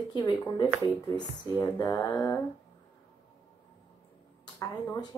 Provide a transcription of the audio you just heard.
Aqui veio com defeito. Esse é da... Ai, não achei.